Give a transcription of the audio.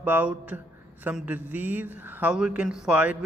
About some disease, how we can fight.